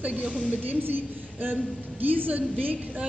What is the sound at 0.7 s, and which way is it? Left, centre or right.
A woman's voice, right.